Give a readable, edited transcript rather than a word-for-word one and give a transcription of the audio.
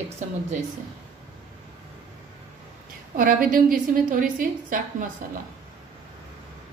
एक चम्मच जैसे। और अभी दूंगी इसी में थोड़ी सी चाट मसाला।